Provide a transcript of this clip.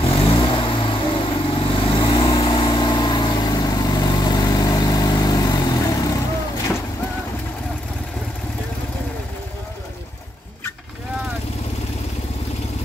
(no speech)